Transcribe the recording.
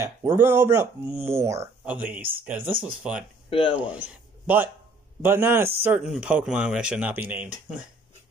We're going to open up more of these, because this was fun. Yeah, it was. But not a certain Pokemon that should not be named.